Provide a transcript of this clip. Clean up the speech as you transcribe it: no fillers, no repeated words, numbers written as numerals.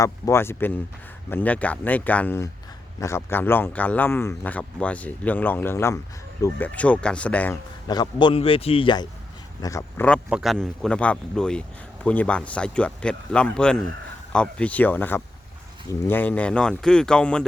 บ่ว่าสิเป็นบรรยากาศในการนะครับ การร้องการลำนะครับ บ่ว่าสิเรื่องร้องเรื่องลำ รูปแบบโชว์การแสดงนะครับ บนเวทีใหญ่นะครับ รับประกันคุณภาพโดยผู้ใหญ่บ้านสายจวดเพชรลำเพลิน Official นะครับ ยิ่งใหญ่แน่นอนคือเก่าเหมือนเดิม